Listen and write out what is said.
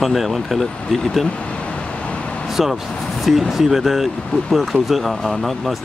One there, one pellet eaten. Sort of see whether you put it closer. Now.